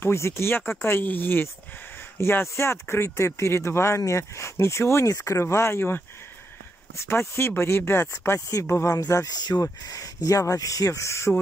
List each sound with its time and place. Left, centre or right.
0.0 s speech: left
8.9 s speech: left